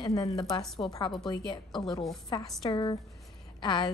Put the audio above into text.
And then the bus will probably get a little faster as